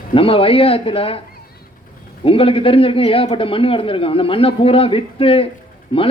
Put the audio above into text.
நம்ம வைகாத்துல உங்களுக்கு தெரிஞ்சிருக்கும், ஏகப்பட்ட மண் கிடந்திருக்கும். அந்த மண்ணை பூரா விற்று மழை.